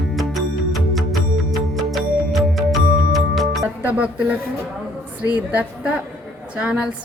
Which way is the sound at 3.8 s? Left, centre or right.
Centre.